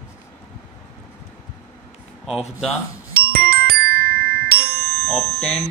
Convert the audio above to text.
Of the obtained.